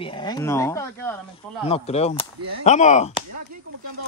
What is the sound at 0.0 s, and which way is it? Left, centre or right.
Speech, centre.